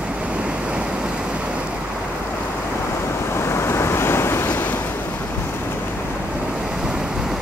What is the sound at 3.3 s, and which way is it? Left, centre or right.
Waves, left.